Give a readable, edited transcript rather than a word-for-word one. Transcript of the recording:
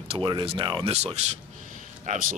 To what it is now, and this looks absolutely.